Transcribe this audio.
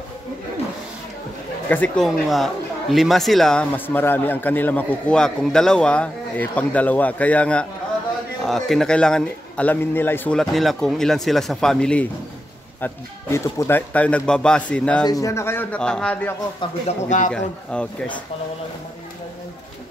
Kasi kung lima sila, mas marami ang kanila makukuha. Kung dalawa, eh pang dalawa. Kaya nga, kinakailangan alamin nila, isulat nila kung ilan sila sa family. At dito po tayo nagbabase ng Pasensya na kayo, natanghali ako. Pagod ako pagbibigay. kahapon. Okay.